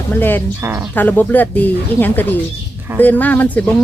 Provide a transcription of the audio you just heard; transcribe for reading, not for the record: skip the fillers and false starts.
มันแล่น ค่ะ ถ้าระบบเลือดดีอีหยังก็ดี ค่ะ ตื่นมามันสิบ่